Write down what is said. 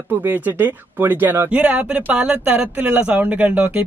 App ഉപയോഗിച്ചിട്ട് പൊളിക്കാനോ. ഈ ഒരു ആപ്പിൽ പല തരത്തിലുള്ള സൗണ്ടുകളുണ്ട്. ഓക്കെ.